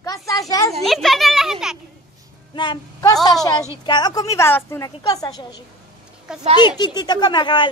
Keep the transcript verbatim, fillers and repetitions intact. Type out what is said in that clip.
Kasszás Erzsi! Én például lehetek? Nem, Kasszás Erzsit kell. Akkor mi választunk neki? Kasszás Erzsi. Itt, itt, itt a kamera előtt.